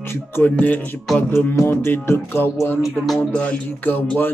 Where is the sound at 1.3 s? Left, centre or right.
Left.